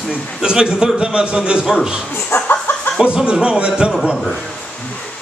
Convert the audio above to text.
This makes the third time I've sung this verse. What's something's wrong with that teleprompter?